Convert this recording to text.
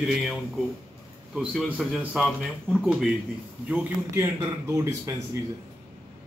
रहे हैं उनको, तो सिविल सर्जन साहब ने उनको भेज दी, जो कि उनके अंडर दो डिस्पेंसरीज है।